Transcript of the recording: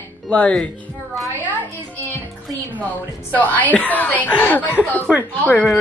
Like, Mariah is in clean mode, so I am folding all my clothes. Wait.